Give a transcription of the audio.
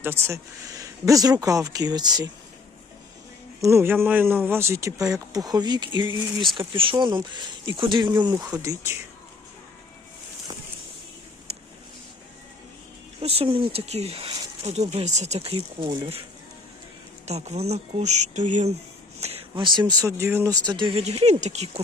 Це безрукавки оці. Ну, я маю на увазі, типа, як пуховік і з капюшоном, і куди в ньому ходить. Ось мені такий подобається такий колір. Так, вона коштує 899 гривень, такий.